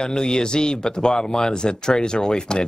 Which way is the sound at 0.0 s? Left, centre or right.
Left.